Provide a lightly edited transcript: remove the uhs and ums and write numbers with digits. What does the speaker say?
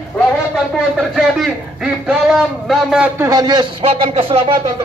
Lawatan Tuhan terjadi di dalam nama Tuhan Yesus. Bahkan keselamatan.